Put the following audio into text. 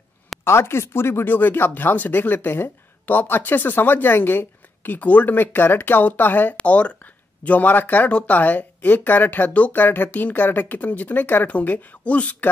आज की इस पूरी वीडियो को यदि आप ध्यान से देख लेते हैं तो आप अच्छे से समझ जाएंगे कि गोल्ड में कैरेट क्या होता है और जो हमारा कैरेट होता है, 1 कैरेट है, 2 कैरेट है, 3 कैरेट है, कितने जितने कैरेट होंगे उस